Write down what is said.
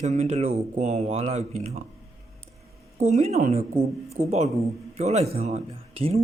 ထမင်းတစ်လုံးကိုကိုအောင်ဝါလိုက်ပြီးနောက်ကိုမင်းနောင်နဲ့ကိုပေါက်တူပြောလိုက်စမ်းပါဗျာဒီလူ။